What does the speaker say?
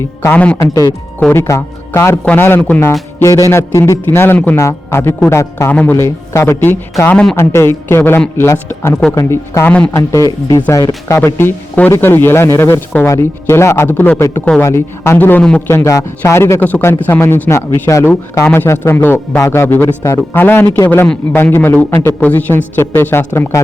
కామం అంటే కోరిక. కార్ కొనాలనుకున్నా, ఏదైనా తిండి తినాలనుకున్నా అవి కూడా కామములే. కాబట్టి కామం అంటే కేవలం లస్ట్ అనుకోకండి. కామం అంటే డిజైర్. కాబట్టి కోరికలు ఎలా నెరవేర్చుకోవాలి, ఎలా అదుపులో పెట్టుకోవాలి, అందులోనూ ముఖ్యంగా శారీరక సుఖానికి సంబంధించిన విషయాలు కామశాస్త్రంలో బాగా వివరిస్తారు. అలా అని కేవలం భంగిమలు అంటే పొజిషన్స్ చెప్పే శాస్త్రం కాదు.